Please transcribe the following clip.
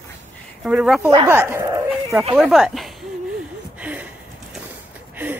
I'm gonna ruffle her butt. Ruffle her butt.